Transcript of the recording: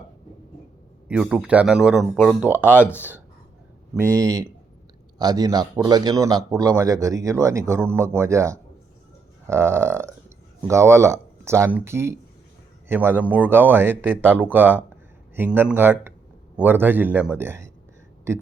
YouTube चॅनलवरून. परंतु आज मी आधी नागपूरला गेलो, नागपूरला माझ्या घरी गेलो आणि घरून मग माझ्या गावाला, चानकी हे माझं मूळ गाव आहे, ते तालुका हिंगणघाट, वर्धा जिल्ह्यामध्ये आहे.